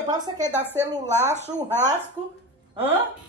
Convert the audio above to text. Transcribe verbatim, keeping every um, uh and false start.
Você quer dar celular, churrasco? Hã?